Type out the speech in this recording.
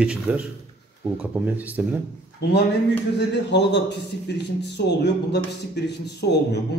Geçirdiler bu kapama sistemine. Bunların en büyük özelliği halıda pislik birikintisi oluyor. Bunda pislik birikintisi olmuyor.